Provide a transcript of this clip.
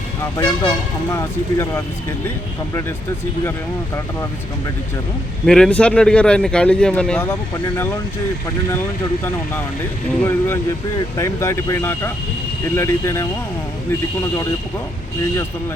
ఆ భయంతో అమ్మ సిపి గారి ఆఫీస్కి వెళ్ళి కంప్లైంట్ ఇస్తే సిపి గారు ఏమో collector office complaint ఇచ్చారు. మీరు ఎన్నిసార్లు అడిగారు ఆయన్ని ఖాళీ చేయమని? దాదాపు 12 నెలల నుంచి అడుగుతూనే ఉన్నామండి. ఇదిగో ఇదిగో అని చెప్పి టైం దాటిపోయినాక వెళ్ళి అడిగితేనేమో నీ దిక్కున్న చోట చెప్పుకో, ఏం చేస్తాను.